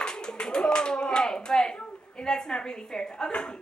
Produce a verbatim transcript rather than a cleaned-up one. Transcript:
Okay, but that's not really fair to other people.